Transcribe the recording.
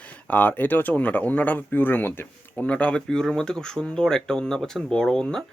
আর এটা হচ্ছে ওন্নাটা, ওন্নাটা হবে পিওরের মধ্যে, ওন্নাটা হবে পিওরের মধ্যে, খুব সুন্দর একটা ওন্না পাচ্ছেন, বড় ওন্না।